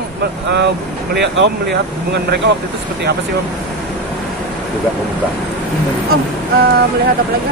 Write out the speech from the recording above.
Om melihat hubungan mereka waktu itu seperti apa sih, Om? Juga membuka. Om, melihat apalagi.